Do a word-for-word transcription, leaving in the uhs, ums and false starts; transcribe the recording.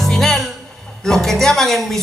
Final, los que te aman en mi